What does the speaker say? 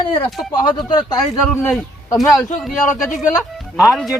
એ રસ્તો પાહો તો તારી જરૂર નહીં. તમે હાલશો કે નહીં હાલો કેજો પેલા. સારું.